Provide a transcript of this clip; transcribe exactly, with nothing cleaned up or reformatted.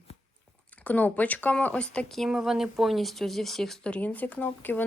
Кнопочками ось такими, вони повністю зі всіх сторін, ці кнопки. Вони